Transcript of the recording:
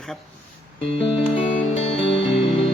ครับ